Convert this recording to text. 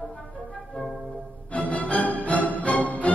(no speech)